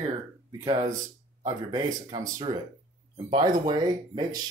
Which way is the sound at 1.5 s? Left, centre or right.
Centre.